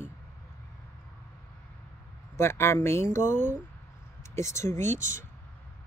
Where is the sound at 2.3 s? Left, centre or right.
Left.